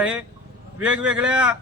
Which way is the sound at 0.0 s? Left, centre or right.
Centre.